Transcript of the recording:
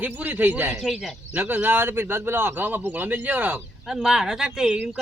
પૂરી થઈ જાય. પૂરી થઈ જાય. નકર ના આવે તો પેલી બાદ પેલા અઘામાં ભૂંગળા મેલી લેવડાવો. અને મારા તો એમ.